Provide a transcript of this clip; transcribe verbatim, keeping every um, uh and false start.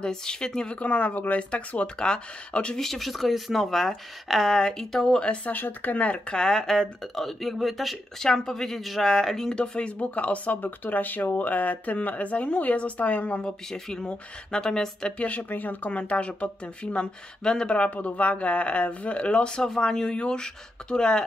Jest świetnie wykonana, w ogóle jest tak słodka. Oczywiście wszystko jest nowe e, i tą saszetkę nerkę, e, jakby też chciałam powiedzieć, że link do Facebooka osoby, która się e, tym zajmuje, zostawiam Wam w opisie filmu. Natomiast pierwsze pięćdziesiąt komentarzy pod tym filmem będę brała pod uwagę w losowaniu już, które